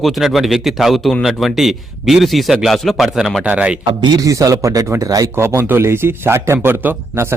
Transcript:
కూర్చున్నటువంటి వ్యక్తి తాగుతూ ఉన్నటువంటి బీరు సీసా గ్లాసులో పడుతుందన్నమాట రాయి. ఆ బీరు సీసాలో పడ్డటువంటి రాయి కోపంతో లేచి షార్ట్ టెంపర్ తో నా